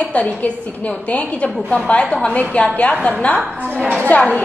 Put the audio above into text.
तरीके सीखने होते हैं कि जब भूकंप आए तो हमें क्या क्या करना चाहिए।